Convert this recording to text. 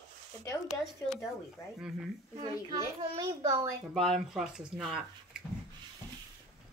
The dough does feel doughy, right? Mm-hmm. Before you eat it. The bottom crust is not.